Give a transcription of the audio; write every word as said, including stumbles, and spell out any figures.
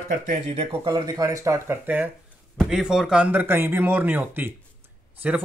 करते हैं जी, देखो कलर दिखाने स्टार्ट करते हैं। We four का अंदर कहीं भी मोर नहीं होती, सिर्फ।